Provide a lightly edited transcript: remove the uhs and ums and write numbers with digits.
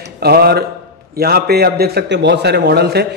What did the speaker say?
और यहाँ पे आप देख सकते हैं बहुत सारे मॉडल्स हैं।